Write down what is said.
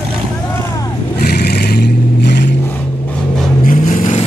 (no speech)